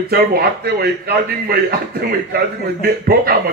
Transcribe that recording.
चल भाऊ, आते वय काळजी वय, आते वय काळजी वय, दे, ठोका मग.